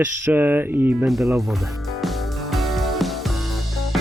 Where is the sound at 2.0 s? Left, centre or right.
Centre.